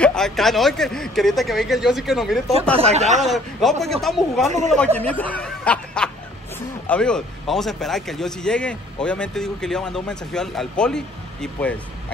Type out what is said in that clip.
Acá no, es que ahorita que venga el Yossi que nos mire todo tasajeado. No, porque estamos jugando con la maquinita. Amigos, vamos a esperar que el Yossi llegue. Obviamente dijo que le iba a mandar un mensaje al Poli. Y pues